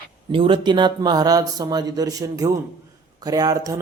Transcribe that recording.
निवृत्तीनाथ महाराज समाधी दर्शन घेऊन खऱ्या अर्थानं.